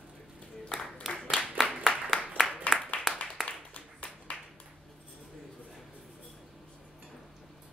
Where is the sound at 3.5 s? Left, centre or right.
Left.